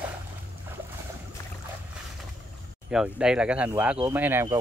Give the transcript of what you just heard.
Rồi đây là cái thành quả của mấy anh em.